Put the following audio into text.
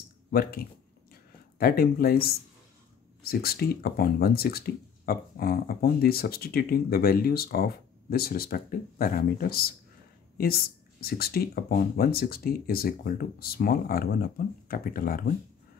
Working. That implies 60 upon 160 upon the substituting the values of this respective parameters is 60 upon 160 is equal to small r1 upon capital R1.